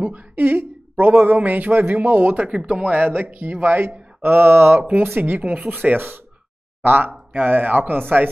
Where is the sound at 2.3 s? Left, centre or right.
Right.